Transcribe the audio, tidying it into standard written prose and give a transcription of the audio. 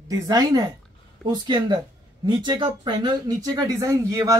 Design है उसके अंदर नीचे का पैनल, नीचे का डिजाइन ये वाला।